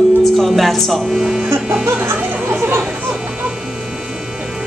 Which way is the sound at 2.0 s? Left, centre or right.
Right.